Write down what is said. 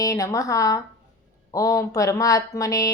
नमः. ओम परमात्मने.